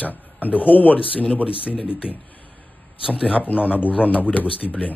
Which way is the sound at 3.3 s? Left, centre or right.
Left.